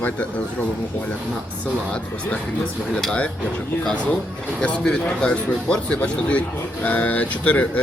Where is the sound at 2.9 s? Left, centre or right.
Centre.